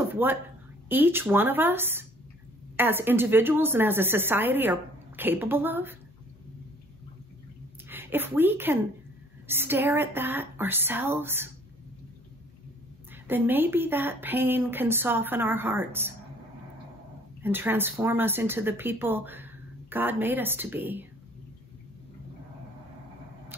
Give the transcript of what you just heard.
Of what each one of us as individuals and as a society are capable of, if we can stare at that ourselves, then maybe that pain can soften our hearts and transform us into the people God made us to be.